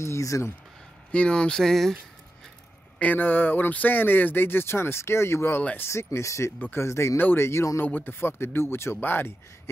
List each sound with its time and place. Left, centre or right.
0.0 s speech: left
1.1 s speech: centre
3.0 s speech: left
5.6 s speech: left
5.9 s speech: left
7.8 s speech: left